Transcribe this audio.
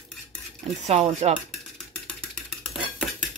And solids up.